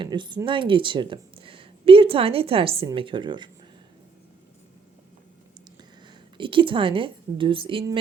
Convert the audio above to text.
Üstünden geçirdim. Bir tane ters ilmek örüyorum. İki tane düz ilmek.